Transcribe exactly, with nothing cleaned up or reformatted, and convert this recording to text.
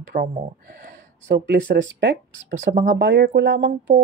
Promo. So please respect sa mga buyer ko lamang po.